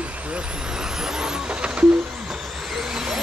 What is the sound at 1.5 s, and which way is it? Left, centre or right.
Music, right.